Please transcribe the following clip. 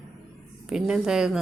പിന്നെന്തായിരുന്നു?